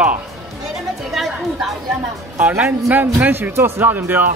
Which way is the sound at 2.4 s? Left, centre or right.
Right.